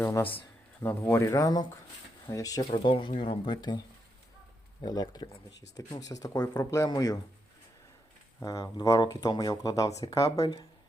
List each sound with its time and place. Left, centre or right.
0.0 s speech: left
1.2 s speech: left
2.7 s speech: left
4.8 s speech: left
8.4 s speech: left